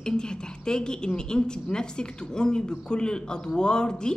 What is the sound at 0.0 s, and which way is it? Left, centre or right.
A woman's voice, left.